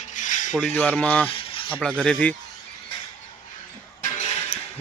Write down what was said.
થોડી જ વારમાં આપણા ઘરેથી.